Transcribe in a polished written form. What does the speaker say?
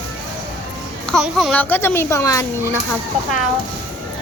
ของของเราก็จะมีประมาณนี้นะครับ กะเพรา